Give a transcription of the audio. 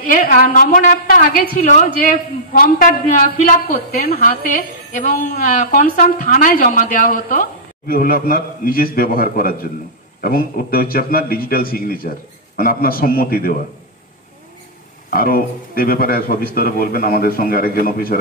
এর নমন অ্যাপটা আগে ছিল যে ফর্মটা ফিল আপ করতেন হাতে এবং কনসার্ন থানায় জমা দেওয়া হতো। হলো আপনার নিজে ব্যবহার করার জন্য, এবং ওটা হচ্ছে আপনার ডিজিটাল সিগনেচার, মানে আপনার সম্মতি দেওয়া। আরো এ ব্যাপারে সবিস্তারে বলবেন আমাদের সঙ্গে আরেকজন অফিসার।